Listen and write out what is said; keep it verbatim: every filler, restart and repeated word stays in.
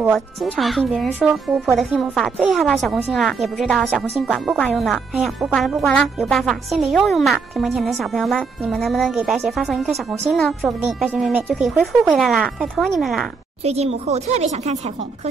我经常听别人说，巫婆的黑魔法最害怕小红心了，也不知道小红心管不管用呢？哎呀，不管了不管了，有办法先得用用嘛。屏幕前的小朋友们，你们能不能给白雪发送一颗小红心呢？说不定白雪妹妹就可以恢复回来啦，拜托你们啦！最近母后特别想看彩虹，可。